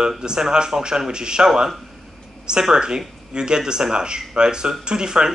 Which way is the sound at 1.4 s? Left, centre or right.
Centre.